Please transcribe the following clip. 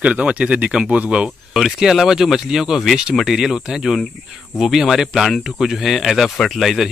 करता हूँ अच्छे से डिकम्पोज हुआ हो। और इसके अलावा जो मछलियों का वेस्ट मटेरियल होता है जो वो भी हमारे प्लांट को जो है as a fertiliser.